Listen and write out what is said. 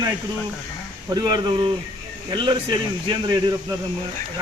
ನಾಯಕರು, ಪರಿವಾರದವರು ಎಲ್ಲರೂ ಸೇರಿ ವಿಜಯೇಂದ್ರ ಯಡಿಯೂರಪ್ಪನವರು ನಮ್ಮ.